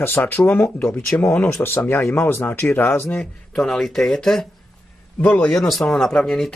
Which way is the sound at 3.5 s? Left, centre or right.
Centre.